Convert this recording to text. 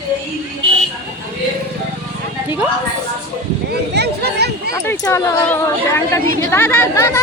কি গো, তাড়াতাড়ি চলো, ব্যাংকটা ভিডিও। দাদা দাদা।